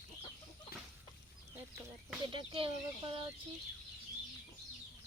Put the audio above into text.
এটাকে এভাবে করা উচিত।